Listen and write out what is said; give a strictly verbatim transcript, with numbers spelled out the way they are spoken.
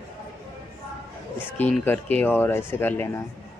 Skin करके और ऐसे कर लेना है।